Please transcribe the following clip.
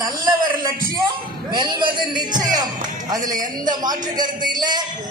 நல்லவர் லட்சியம் வெல்வது நிச்சயம். அதுல எந்த மாற்று கருத்து இல்ல.